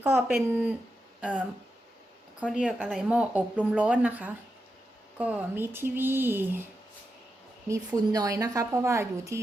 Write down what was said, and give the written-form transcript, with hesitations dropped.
ก็เป็น เขาเรียกอะไรหม้ออบลมร้อนนะคะ ก็มีทีวี มีฝุ่นหน่อยนะคะ เพราะว่าอยู่ที่